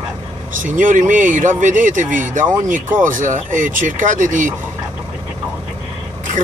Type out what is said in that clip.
Signori miei, ravvedetevi da ogni cosa e cercate di